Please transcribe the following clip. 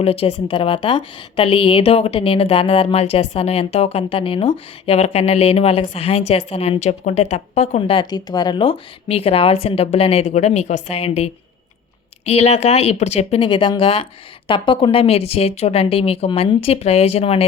వచ్చేసిన తర్వాత తల్లి ఏదో ఒకటి నేను దాన ధర్మాలు చేస్తాను, ఎంతో కొంత నేను ఎవరికైనా లేని వాళ్ళకి సహాయం చేస్తానని చెప్పుకుంటే తప్పకుండా అతి త్వరలో మీకు రావాల్సిన డబ్బులు అనేది కూడా మీకు వస్తాయండి. ఇలాగా ఇప్పుడు చెప్పిన విధంగా తప్పకుండా మీరు చేసి చూడండి, మీకు మంచి ప్రయోజనం అనేది.